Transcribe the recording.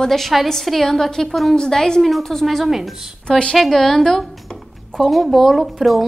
Vou deixar ele esfriando aqui por uns 10 minutos mais ou menos. Tô chegando com o bolo pronto.